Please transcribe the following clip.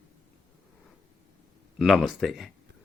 నమస్తే.